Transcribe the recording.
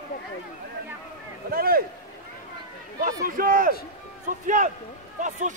Allez, face au jeu. Sofiane, face au jeu.